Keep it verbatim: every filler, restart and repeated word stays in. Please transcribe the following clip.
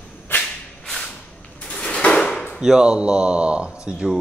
Ya Allah, sejuk.